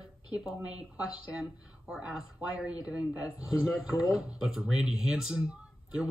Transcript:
People may question or ask, why are you doing this? Isn't that cool? But for Randy Hansen, there